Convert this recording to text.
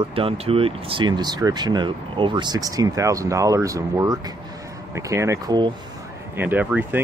Work done to it. You can see in description of over $16,000 in work, mechanical and everything.